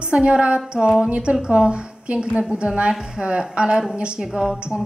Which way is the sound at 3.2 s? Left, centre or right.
Right.